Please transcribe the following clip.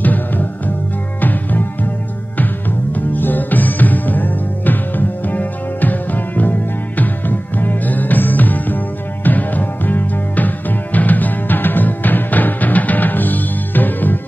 Just.